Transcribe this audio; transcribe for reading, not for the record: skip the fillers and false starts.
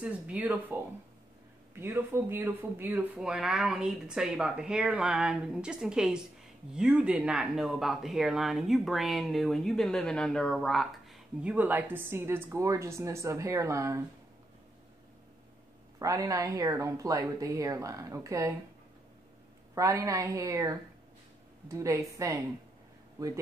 This is beautiful. Beautiful, beautiful, beautiful. And I don't need to tell you about the hairline, but just in case you did not know about the hairline and you brand new and you've been living under a rock, you would like to see this gorgeousness of hairline. Friday Night Hair don't play with their hairline, okay? Friday Night Hair do their thing with